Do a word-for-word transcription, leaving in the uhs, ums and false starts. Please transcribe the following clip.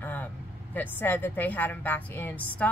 um, that said that they had them back in stock.